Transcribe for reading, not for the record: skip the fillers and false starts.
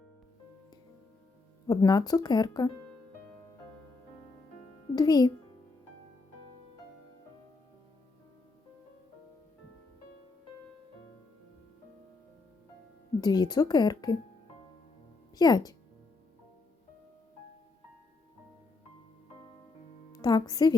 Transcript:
Одна цукерка. Дві. Дві цукерки. 5. Так, все.